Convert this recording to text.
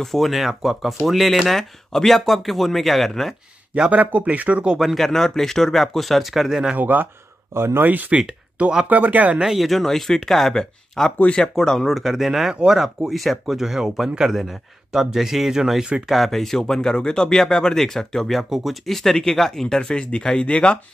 Phone है आपको आपका फ़ोन ले लेना है। अभी आपको आपके फ़ोन में क्या करना है, यहाँ पर आपको प्ले स्टोर को ओपन करना है और प्ले स्टोर पे आपको सर्च कर देना होगा नॉइज़ फिट। तो आपको यहाँ पर क्या करना है, ये जो नॉइज़ फिट का ऐप है आपको इस ऐप को डाउनलोड कर देना है और आपको इस ऐप को जो है ओपन कर देना है। तो आप जैसे ये जो नॉइज़ फिट का ऐप है इसे ओपन करोगे तो अभी आप यहाँ पर देख सकते हो, अभी आपको कुछ इस तरीके का इंटरफेस दिखाई देगा।